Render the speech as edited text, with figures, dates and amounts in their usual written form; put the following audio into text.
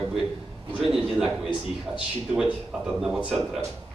Бы уже не одинаковые, если их отсчитывать от одного центра.